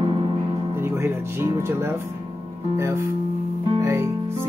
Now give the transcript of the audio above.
Then you go hit a G with your left, F, A, C.